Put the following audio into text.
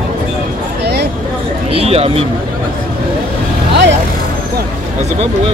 Hii ya mimi. Haya. Kwa sababu wewe.